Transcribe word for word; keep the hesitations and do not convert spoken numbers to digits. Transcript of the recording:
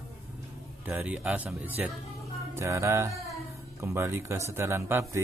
dari A sampai Z. Cara kembali ke setelan pabrik.